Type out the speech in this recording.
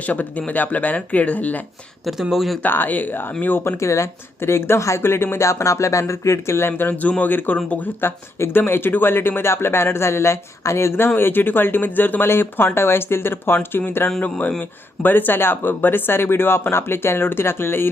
अशा पद्धतीमध्ये आपला बॅनर क्रिएट झालेला आहे. तर तुम्ही बघू शकता, मी ओपन केलेला आहे. तर एकदम हाय क्वालिटीमध्ये आपण आपला बॅनर क्रिएट केलेला आहे मित्रांनो. झूम वगैरे करून बघू शकता, एकदम HD क्वालिटीमध्ये आपला बॅनर झालेला आहे. आणि एकदम HD क्वालिटीमध्ये जर तुम्हाला हे फॉन्ट हवे असतील तर फॉन्टची मित्रांनो बरेच सारे व्हिडिओ आपण आपल्या चॅनलवरती टाकलेले आहे.